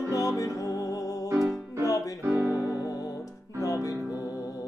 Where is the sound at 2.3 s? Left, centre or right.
Right.